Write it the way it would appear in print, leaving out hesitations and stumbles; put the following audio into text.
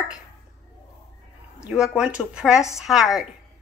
You are going to press hard.